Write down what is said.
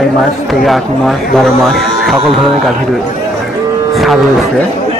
মাস থেকে 8 মাস, 12 মাস সকল ধরনের গাভী ষাঁড় রয়েছে।